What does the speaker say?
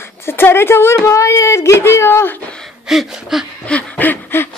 Tarete vurma, hayır gidiyor.